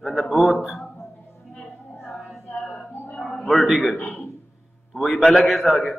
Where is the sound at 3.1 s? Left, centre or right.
Left.